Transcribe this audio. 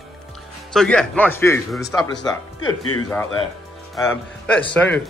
So yeah, nice views. We've established that. Good views out there. Let's show.